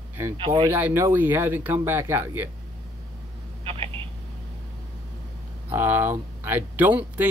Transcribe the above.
And as far as I know, he hasn't come back out yet. Okay. I don't think.